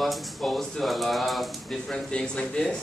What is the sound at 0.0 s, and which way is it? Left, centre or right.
A man's voice, centre.